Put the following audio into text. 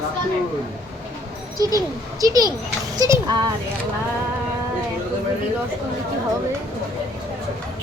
Cheating, cheating, cheating. আরে আল্লাহ, এত গুটি লস করলে কি হবে?